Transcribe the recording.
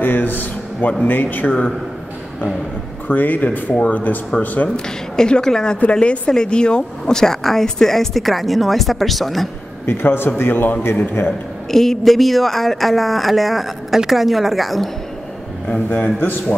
Is what nature created for this person. Es lo que la naturaleza le dio, o sea, a este cráneo, no a esta persona. Because of the elongated head. Y debido al cráneo alargado. And then this one.